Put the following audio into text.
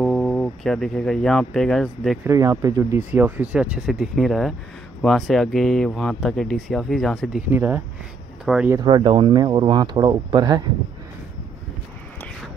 तो क्या दिखेगा यहाँ पे गाइस, देख रहे हो यहाँ पे जो डीसी ऑफिस है अच्छे से दिख नहीं रहा है। वहाँ से आगे वहाँ तक है डीसी ऑफिस, यहाँ से दिख नहीं रहा है थोड़ा, ये थोड़ा डाउन में और वहाँ थोड़ा ऊपर है।